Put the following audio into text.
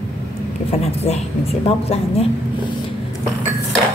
Cái phần hạt dẻ mình sẽ bóc ra nhé.